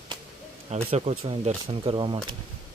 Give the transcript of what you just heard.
આવી શકો છો અહીં દર્શન કરવા માટે.